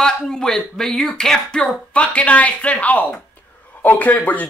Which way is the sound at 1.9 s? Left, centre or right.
Centre.